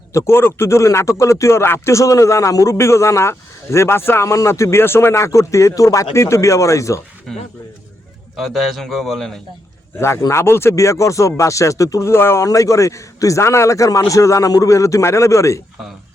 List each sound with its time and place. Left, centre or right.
0.1 s speech: left
2.7 s speech: left
7.3 s a man's voice: centre
10.0 s speech: left
12.5 s speech: left